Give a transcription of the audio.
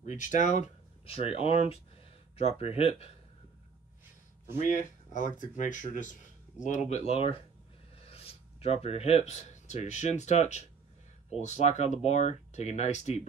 Reach down, straight arms, drop your hip. For me, I like to make sure just a little bit lower. Drop your hips till your shins touch. Pull the slack out of the bar. Take a nice deep